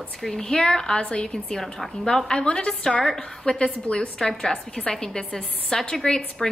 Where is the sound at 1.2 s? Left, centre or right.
Centre.